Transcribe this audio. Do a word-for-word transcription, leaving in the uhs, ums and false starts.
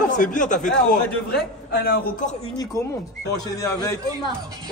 C'est bien, t'as fait trois. En vrai de vrai, elle a un record unique au monde. On va enchaîner avec Omar.